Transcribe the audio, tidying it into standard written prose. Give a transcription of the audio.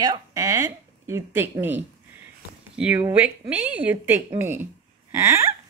Up and you take me. You wake me, you take me. Huh?